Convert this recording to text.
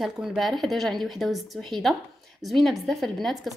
لكم البارح، déjà عندي وحده وزدت وحيده، زوينة بزاف البنات.